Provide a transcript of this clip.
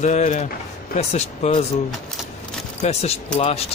Madeira, peças de puzzle, peças de plástico.